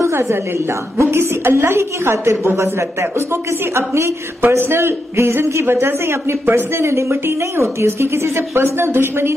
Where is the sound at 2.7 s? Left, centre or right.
Right.